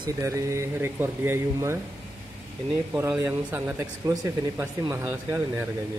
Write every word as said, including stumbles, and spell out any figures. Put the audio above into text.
Dari Ricordea Yuma. Ini koral yang sangat eksklusif, ini pasti mahal sekali nih harganya.